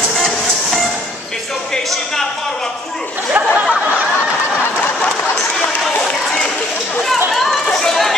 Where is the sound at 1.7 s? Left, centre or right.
Centre.